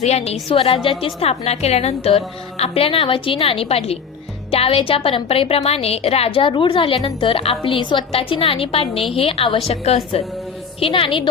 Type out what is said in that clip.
यांनी स्वराज्याची स्थापना केल्यानंतर आपल्या नावाची नाणी पाडली. त्यावेळच्या परंपरेप्रमाणे राजा रूढ झाल्यानंतर आपली स्वतःची नाणी पाडणे हे आवश्यक असत. ही नाणी.